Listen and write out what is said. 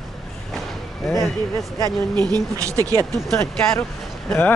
É. Deve ver se ganha um dinheirinho, porque isto aqui é tudo tão caro. É?